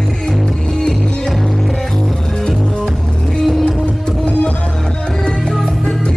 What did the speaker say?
(no speech)